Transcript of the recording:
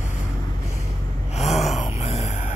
Oh, man.